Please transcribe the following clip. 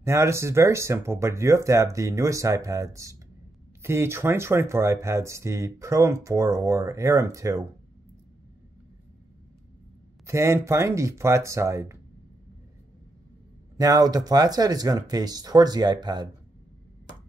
Now this is very simple, but you have to have the newest iPads. The 2024 iPads, the Pro M4 or Air M2. Then find the flat side. Now the flat side is going to face towards the iPad.